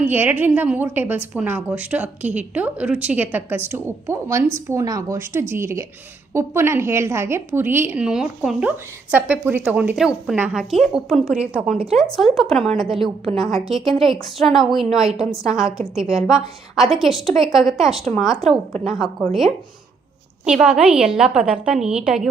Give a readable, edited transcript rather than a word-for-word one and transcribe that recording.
2ರಿಂದ 3 table spoon ಆಗುವಷ್ಟು ಅಕ್ಕಿ ಹಿಟ್ಟು, ರುಚಿಗೆ ತಕ್ಕಷ್ಟು ಉಪ್ಪು, 1 ಸ್ಪೂನ್ ಆಗುವಷ್ಟು ಜೀರಿಗೆ. ಉಪ್ಪು ನಾನು ಹೇಳ್ದ ಹಾಗೆ ಪುರಿ ನೋಡಿಕೊಂಡು, ಸಪ್ಪೆ ಪುರಿ ತೊಗೊಂಡಿದ್ರೆ ಉಪ್ಪನ್ನ ಹಾಕಿ, ಉಪ್ಪಿನ ಪುರಿ ತೊಗೊಂಡಿದ್ರೆ ಸ್ವಲ್ಪ ಪ್ರಮಾಣದಲ್ಲಿ ಉಪ್ಪನ್ನ ಹಾಕಿ. ಏಕೆಂದರೆ ಎಕ್ಸ್ಟ್ರಾ ನಾವು ಇನ್ನೂ ಐಟಮ್ಸ್ನ ಹಾಕಿರ್ತೀವಿ ಅಲ್ವಾ, ಅದಕ್ಕೆ ಎಷ್ಟು ಬೇಕಾಗುತ್ತೆ ಅಷ್ಟು ಮಾತ್ರ ಉಪ್ಪನ್ನ ಹಾಕ್ಕೊಳ್ಳಿ. ಇವಾಗ ಈ ಎಲ್ಲ ಪದಾರ್ಥ ನೀಟಾಗಿ.